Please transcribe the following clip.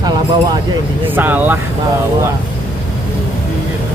Salah bawa aja intinya gitu. Salah bawa.